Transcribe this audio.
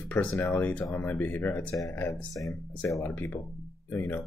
Personality to online behavior, I'd say I have the same. I'd say a lot of people, you know,